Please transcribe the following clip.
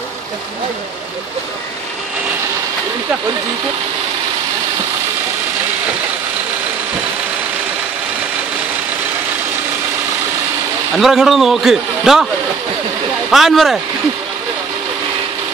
അൻവർ അങ്ങോട്ടൊന്ന് നോക്ക്. ഡാ അൻവറേ.